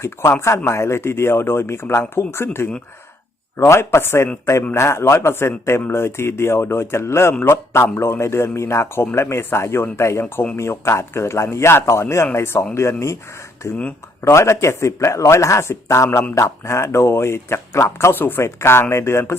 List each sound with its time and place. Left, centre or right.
0.0 s a man's voice: left
18.1 s speech: left